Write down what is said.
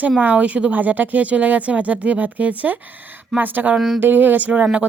মা ওই শুধু ভাজাটা খেয়ে চলে গেছে, ভাজা দিয়ে ভাত খেয়েছে। মাছটা কারণ দেরি হয়ে গেছিলো রান্না করতে।